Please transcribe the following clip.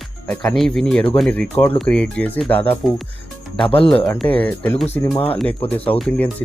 కని విని ఎరుగని రికార్డులు క్రియేట్ చేసి దాదాపు డబల్, అంటే తెలుగు సినిమా లేకపోతే సౌత్ ఇండియన్.